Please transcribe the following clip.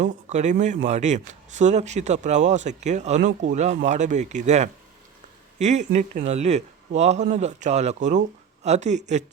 ಕಡಿಮೆ ಮಾಡಿ ಸುರಕ್ಷಿತ ಪ್ರವಾಸಕ್ಕೆ ಅನುಕೂಲ ಮಾಡಬೇಕಿದೆ. ಈ ನಿಟ್ಟಿನಲ್ಲಿ ವಾಹನದ ಚಾಲಕರು ಅತಿ ಹೆಚ್ಚು.